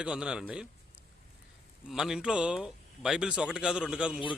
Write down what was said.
వందనాలండి. మన ఇంట్లో బైబిల్స్ ఒకటి కాదు, రెండు కాదు, మూడు.